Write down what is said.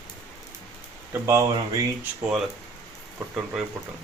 అంటే బాగా వేయించుకోవాలి పొట్టును, రొయ్య పొట్టును.